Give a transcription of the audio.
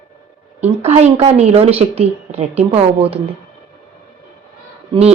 ఇంకా ఇంకా నీలోని శక్తి రెట్టింపు అవబోతుంది. నీ.